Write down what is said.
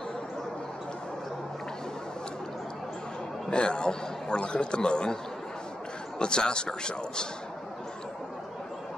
Now, we're looking at the moon. Let's ask ourselves,